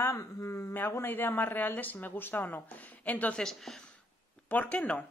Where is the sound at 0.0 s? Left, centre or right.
Left.